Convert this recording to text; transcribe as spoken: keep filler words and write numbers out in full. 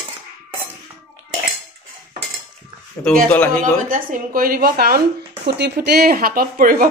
এইটো উতল আহি গ'ল। এতিয়া চিম কৰি দিব, কাৰণ ফুটি ফুটি হাতত পৰিব।